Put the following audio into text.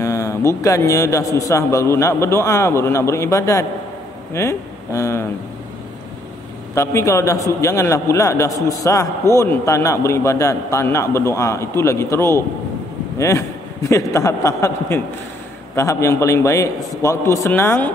Bukannya dah susah baru nak berdoa, baru nak beribadat. Tapi kalau dah janganlah pula dah susah pun tak nak beribadat, tak nak berdoa, itu lagi teruk. Dia tahap-tahapnya. Tahap yang paling baik, waktu senang.